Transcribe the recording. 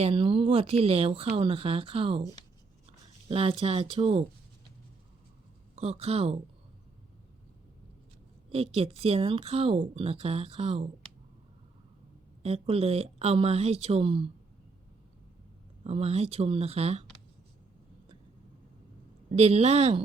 ยนงวดที่แล้วเข้านะคะ เข้า ราชาโชค ก็เข้า เลขเจ็ดเซียนนั้นเข้านะคะ เข้า แอดก็เลยเอามาให้ชม เอามาให้ชมนะคะ เด่นล่าง